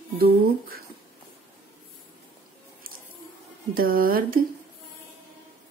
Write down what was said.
दुख, दर्द।